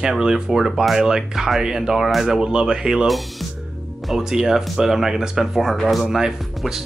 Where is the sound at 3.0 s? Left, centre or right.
Centre.